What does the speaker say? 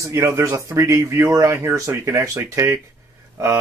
You know, there's a 3D viewer on here, so you can actually take